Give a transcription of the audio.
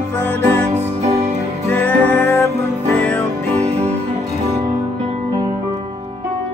Confidence, you never failed me.